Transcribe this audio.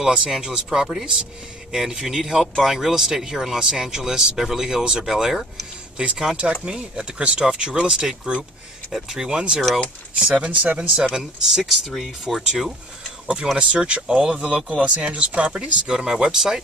Los Angeles properties. And if you need help buying real estate here in Los Angeles, Beverly Hills, or Bel Air, please contact me at the Christophe Choo Real Estate Group at 310-777-6342. Or if you want to search all of the local Los Angeles properties, go to my website,